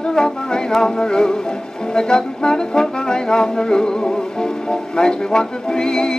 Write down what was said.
Of the rain on the roof. It doesn't matter 'cause the rain on the roof makes me want to dream.